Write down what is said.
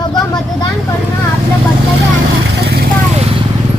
अगं, मतदान करणं आपलं कर्तव्य आणि हक्क सुद्धा आहे.